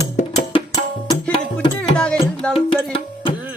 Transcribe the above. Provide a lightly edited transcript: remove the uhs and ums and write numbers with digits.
இது குச்சி வீடாக இருந்தாலும் சரி.